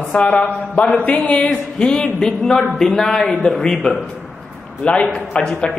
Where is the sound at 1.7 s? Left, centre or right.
Centre.